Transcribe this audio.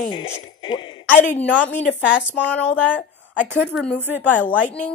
I did not mean to fast spawn all that. I could remove it by lightning.